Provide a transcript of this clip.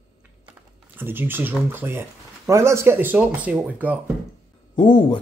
And the juices run clear. Right, let's get this open and see what we've got. Ooh, a